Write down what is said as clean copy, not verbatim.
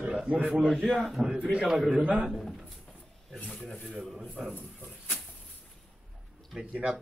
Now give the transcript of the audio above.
Μορφολογία, Τρίκαλα Γρεβενά. Έχουμε την αυτή διαδρομή πάρα πολλές φορές. Με κοινά.